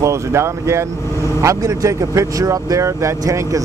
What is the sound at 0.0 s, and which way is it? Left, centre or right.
Speech, right.